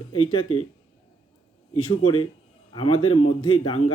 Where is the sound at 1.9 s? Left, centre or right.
Left.